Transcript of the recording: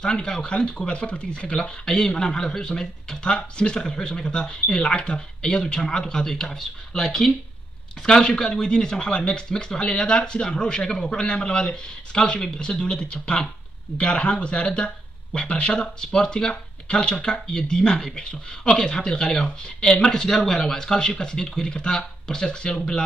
Outstanding oo kaalinta koowaad facultygiis ka gala ayay macnaha maxaa waxay u samayn kartaa semesterkaas, waxay u samayn kartaa inay lacagta iyadu jaamacaddu qaado ay ka cafiso. Laakiin scholarshipka aad weydiinaysaan waxaa waaye MEXT. MEXT waxaa la yidhahdaa, sida aan hore u sheegaba, waa ku celinaya mar labaad, scholarship ay bixiso dowladda Japan, gaar ahaan wasaaradda waxbarashada, sportiga, cultureka iyo diimaha ay bixiso. Okay, asxaabtayda qaaliga ah, marka sidee lagu helaa? Waa scholarshipka sideed ku heli kartaa? Processka sidee lagu bilaaba?